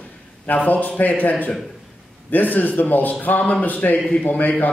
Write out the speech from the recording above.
Now folks, pay attention. This is the most common mistake people make on